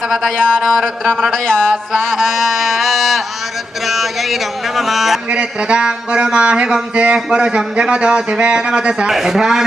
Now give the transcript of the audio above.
రుద్రమృడయా స్వాహ. రుద్రాయ ఇదం నమః. గిరిత్రతాం గురుమాహి పుంసేః పురుషం జగతో శివేన మతస.